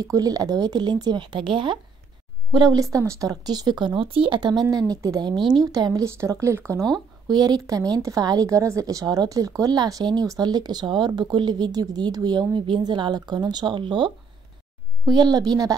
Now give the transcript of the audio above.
كل الأدوات اللي انت محتاجاها. ولو لسه ما اشتركتيش في قناتي أتمنى انك تدعميني وتعملي اشتراك للقناة، ويا ريت كمان تفعلي جرس الإشعارات للكل عشان يوصلك اشعار بكل فيديو جديد ويومي بينزل على القناة ان شاء الله. ويلا بينا بقى.